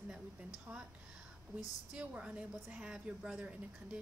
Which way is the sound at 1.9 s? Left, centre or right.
Centre.